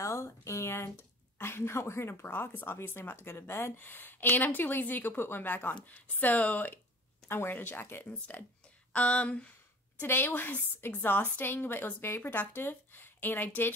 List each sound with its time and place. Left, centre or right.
0.0 s a woman's voice: left
7.2 s a woman's voice: left
8.1 s speech: left
9.9 s a woman's voice: left